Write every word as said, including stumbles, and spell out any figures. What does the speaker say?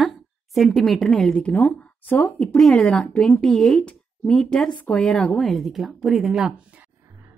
சென்டிமீட்டர்னு எழுதிக்கணும். ஸோ இப்படியும் எழுதலாம், twenty eight metre ஸ்கொயராகவும் எழுதிக்கலாம். புரியுதுங்களா?